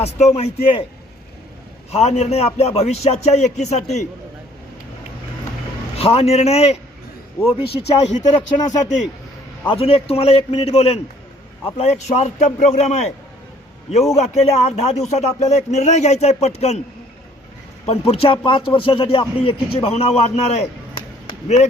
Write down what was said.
वास्तव माहिती आहे. हा निर्णय आपल्या भविष्याच्या एकीसाठी, हा निर्णय ओबीसीच्या हितरक्षणासाठी. अजून एक तुम्हाला एक मिनिट बोलेन. आपला एक short term programme आहे. येऊ घातलेल्या 8-10 दिवसात आपल्याला एक निर्णय घ्यायचा आहे पटकन, पण पुढच्या 5 वर्षासाठी आपली एकीची भावना वाढणार आहे. वेग.